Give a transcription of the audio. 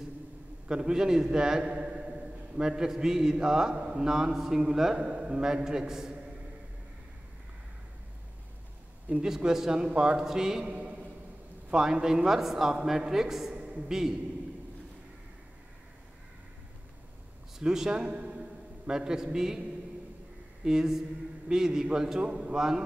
Conclusion is that matrix B is a non-singular matrix. In this question, part 3, find the inverse of matrix B. Solution: matrix B is B is equal to 1,